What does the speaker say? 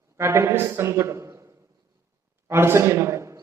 काटे म्हणजे संकट, अडचणी येणार आहे.